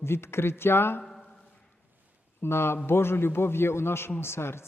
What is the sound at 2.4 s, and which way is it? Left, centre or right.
A man's voice, left.